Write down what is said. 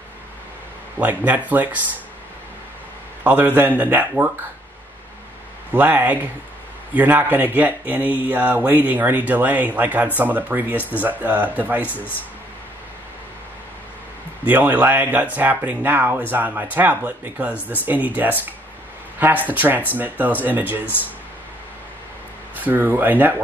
like Netflix, other than the network lag, you're not going to get any waiting or any delay like on some of the previous devices. The only lag that's happening now is on my tablet because this AnyDesk has to transmit those images through a network.